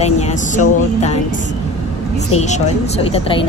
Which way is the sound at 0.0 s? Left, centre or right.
Centre.